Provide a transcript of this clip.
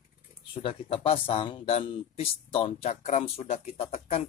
Sudah kita pasang dan piston cakram sudah kita tekan.